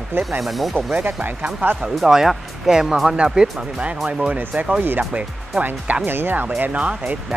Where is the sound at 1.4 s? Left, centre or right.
Right.